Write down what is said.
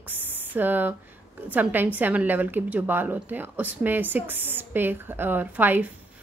Sometime 7 level के भी जो बाल होते हैं उसमें 6 पे और 5।